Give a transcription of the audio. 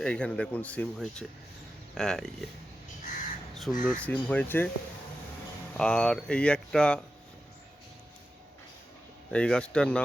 এইখানে দেখুন সিম হয়েছে, হ্যাঁ, এই সুন্দর সিম হয়েছে। আর এই একটা, এই গাছটার নাম।